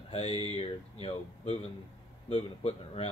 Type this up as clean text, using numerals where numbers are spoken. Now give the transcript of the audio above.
Hay or, you know, moving equipment around.